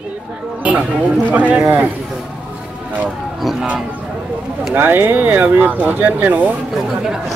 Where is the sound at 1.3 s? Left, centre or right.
Right.